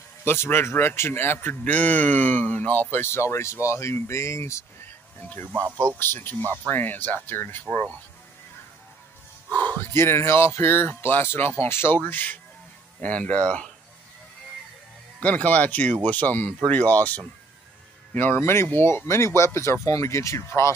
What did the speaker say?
Blessed Resurrection afternoon, all faces, all races, all human beings, and to my folks and to my friends out there in this world. Getting off here, blasting off on shoulders, and gonna come at you with something pretty awesome. You know, there are many weapons are formed against you to prosper.